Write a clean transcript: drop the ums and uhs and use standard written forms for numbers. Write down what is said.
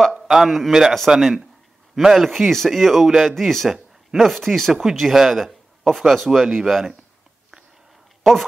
Aan milicsanin maalkiisa iyo owlaadiisa, naftiisa ku jihaada, qofkaas waa liibaanay. Qof.